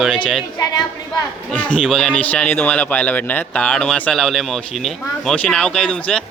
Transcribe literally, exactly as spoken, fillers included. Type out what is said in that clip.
एवढ्याचे आहेत. ही बघा निशाणी तुम्हाला पाहायला भेटणार. ताड मासा लावलाय मावशीने. मावशी, नाव काय तुमचं?